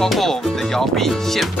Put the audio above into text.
包括我们的摇臂、线。